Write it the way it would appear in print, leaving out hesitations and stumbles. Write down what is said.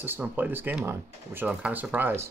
System to play this game on, which I'm kind of surprised.